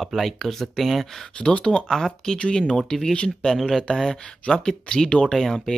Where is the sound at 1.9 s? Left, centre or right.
Centre.